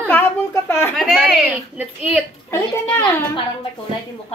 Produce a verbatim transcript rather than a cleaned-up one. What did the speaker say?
Pahabol ka pa. Mare, let's eat. Halika na. Parang may kulay din mukha.